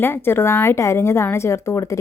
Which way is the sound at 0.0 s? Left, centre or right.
Left.